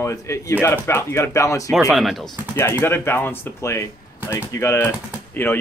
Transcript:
You gotta balance your more fundamentals. Yeah, you gotta balance the play. Like you gotta, you know.